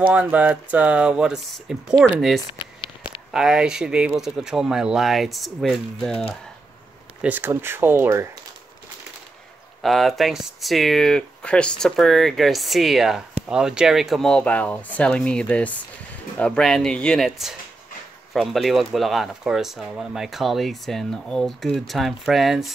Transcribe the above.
One, but what is important is I should be able to control my lights with this controller. Thanks to Christopher Garcia of Jericho Mobile selling me this brand new unit from Baliwag, Bulacan. Of course, one of my colleagues and old good time friends.